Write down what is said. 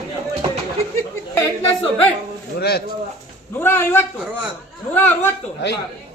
ಎಂಟನೇ 150, 160.